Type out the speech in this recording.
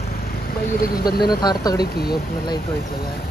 भाई ये देख, उस बंदे ने थार तगड़ी की है, अपना लाइट वाइट लगाया।